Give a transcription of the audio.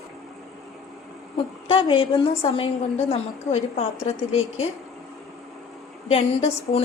മുട്ട വേവുന്ന സമയം കൊണ്ട് നമുക്ക് ഒരു പാത്രത്തിലേക്ക് 2 സ്പൂൺ.